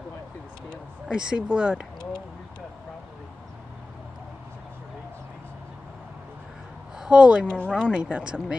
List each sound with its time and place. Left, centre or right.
1.0 s speech: centre
7.0 s speech: centre
7.4 s speech: centre
7.9 s speech: centre